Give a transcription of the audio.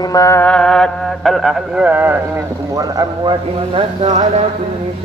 Al-ahya'i minkum wal amwat innaka ala kulli.